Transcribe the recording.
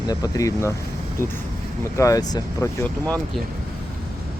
Не потрібна. Тут вмикаються противотуманки.